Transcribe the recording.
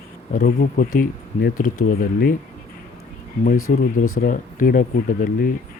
ರಘುಪತಿ ನೇತೃತ್ವದಲ್ಲಿ ಮೈಸೂರು ದಸರಾ ಕ್ರೀಡಾಕೂಟದಲ್ಲಿ.